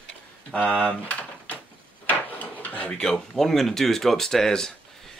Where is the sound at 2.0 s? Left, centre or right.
Left.